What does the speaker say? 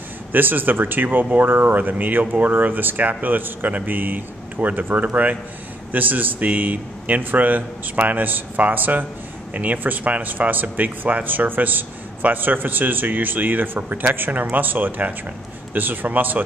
This is the vertebral border or the medial border of the scapula. It's going to be toward the vertebrae. This is the infraspinous fossa, and the infraspinous fossa, big flat surface. Flat surfaces are usually either for protection or muscle attachment. This is for muscle.